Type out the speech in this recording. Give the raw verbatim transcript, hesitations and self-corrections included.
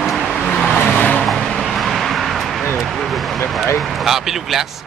Hey, on trouve le pareil. Ah, pile ou glace.